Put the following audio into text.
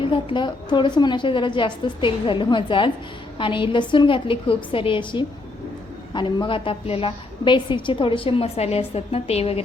घातलं थोडंसं, म्हणा जरा जास्तच तेल झालं माझं आज. आणि लसूण घातली खूप सारी अशी. आणि मग आता आपल्याला बेसिकचे थोडेसे मसाले असतात ना, ते वगैरे.